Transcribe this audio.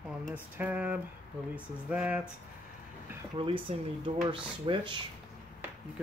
On this tab, releases that. Releasing the door switch. You